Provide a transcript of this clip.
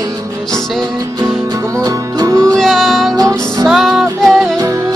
Y me sé, como tú ya lo sabes.